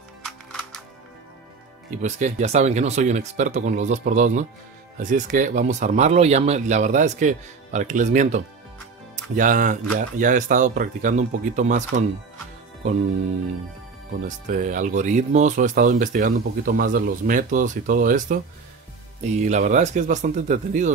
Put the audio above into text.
Y pues que, ya saben que no soy un experto con los 2x2, ¿no? Así es que vamos a armarlo. La verdad es que, para que les miento, ya he estado practicando un poquito más con algoritmos, o he estado investigando un poquito más de los métodos y todo esto. Y la verdad es que es bastante entretenido.